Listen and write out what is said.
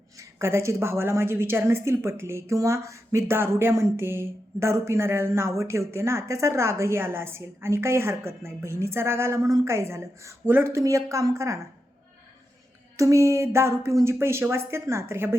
कदाचित भावाला माझे विचार नसतील पटले किंवा मी दारुड्या म्हणते, दारू पिणाऱ्याला नावं ठेवते ना, त्याचा रागही आला असेल आणि काही हरकत नाही. बहिणीचा राग आला म्हणून काय झालं? उलट तुम्ही एक काम करा ना, तुम्ही दारू पिऊन जी पैसे वाचतेत ना, तर ह्या.